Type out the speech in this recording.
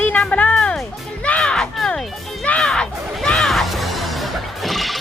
นำไปเลย เลย